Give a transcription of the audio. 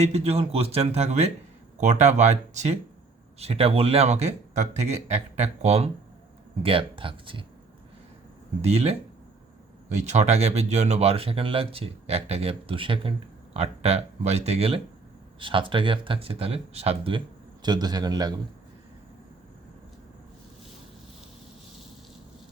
টাইপের যখন কোশ্চেন থাকবে, কটা বাজছে সেটা বললে আমাকে তার থেকে একটা কম গ্যাপ থাকছে দিলে ওই ছটা গ্যাপের জন্য 12 সেকেন্ড লাগছে, একটা গ্যাপ 2 সেকেন্ড, 8টা বাজতে গেলে 7টা গ্যাপ থাকছে, তাহলে 7 দুয়ে 14 সেকেন্ড লাগবে।